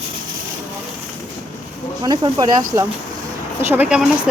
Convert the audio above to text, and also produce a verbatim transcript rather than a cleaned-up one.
অনেকক্ষণ পরে আসলাম। তো সবাই কেমন আছে?